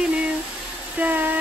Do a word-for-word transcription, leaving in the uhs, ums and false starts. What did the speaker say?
New day.